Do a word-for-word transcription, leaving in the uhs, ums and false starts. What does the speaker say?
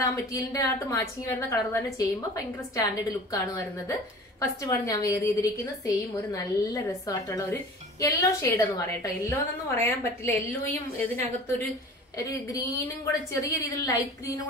ആ മെറ്റീരിയലിന്റെ ആയിട്ട് മാച്ചിങ് വരുന്ന കളർ തന്നെ ചെയ്യുമ്പോൾ ഭയങ്കര സ്റ്റാൻഡേർഡ് ലുക്കാണ് വരുന്നത്. ഫസ്റ്റ് വൺ ഞാൻ വെയർ ചെയ്തിരിക്കുന്നത് സെയിം ഒരു നല്ല രസമായിട്ടുള്ള ഒരു യെല്ലോ ഷെയ്ഡ് എന്ന് പറയാം കേട്ടോ. യെല്ലോ എന്നൊന്നും പറയാൻ പറ്റില്ല, യെല്ലോയും ഇതിനകത്തൊരു ഒരു ഗ്രീനും കൂടെ ചെറിയ രീതിയിൽ ലൈറ്റ് ഗ്രീനും.